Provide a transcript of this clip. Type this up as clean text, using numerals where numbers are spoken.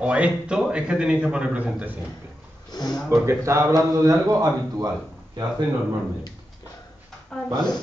O esto, es que tenéis que poner presente simple. Porque está hablando de algo habitual, que hace normalmente. ¿Vale?